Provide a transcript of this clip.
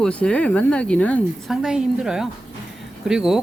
곳을 만나기는 상당히 힘들어요. 그리고